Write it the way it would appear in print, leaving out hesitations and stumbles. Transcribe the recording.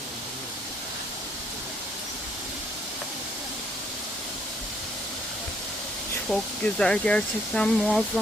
Çok güzel, gerçekten muazzam.